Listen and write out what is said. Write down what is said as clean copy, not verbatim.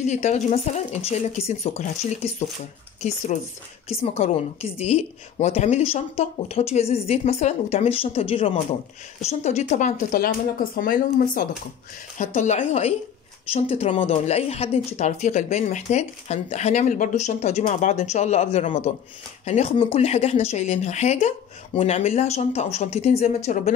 تاخدي مثلا انت شايله كيسين سكر، هتشيلي كيس سكر، كيس رز، كيس مكرونه، كيس دقيق، وهتعملي شنطه وتحطي فيها إزازة زيت مثلا، وتعملي الشنطة دي لرمضان. الشنطة دي طبعا تطلعيها منها كصمايله ومن صدقه، هتطلعيها إيه؟ شنطه رمضان لأي حد انت تعرفيه غلبان محتاج. هنعمل برضو الشنطة دي مع بعض ان شاء الله قبل رمضان. هناخد من كل حاجة إحنا شايلينها حاجة ونعمل لها شنطه أو شنطتين زي ما انت ربنا.